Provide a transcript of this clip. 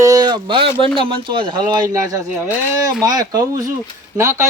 બરાબરના મંચો આજ હલવાઈ નાખ્યા છે. હવે મારે કહું છું ના કાંઈ.